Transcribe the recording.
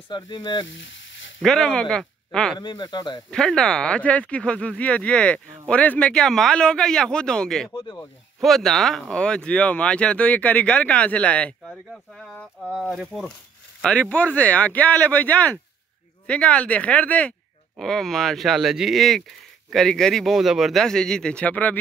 सर्दी में गर्म होगा, हाँ। गर्मी में ठंडा है। ठंडा। अच्छा, इसकी खसूसियत ये है। और इसमें क्या माल होगा या खुद होंगे? खुद हो गया। खुद। हाँ, ओ जी माशाअल्लाह। तो ये कारीगर कहाँ से लाए? कारीगर हरिपुर। हरिपुर से। हाँ, क्या हाल है भाईजान? सिंगाल दे खैर दे। ओ माशाअल्लाह जी, एक कारीगरी बहुत ज़बरदस्त है जी। ते छपरा भी।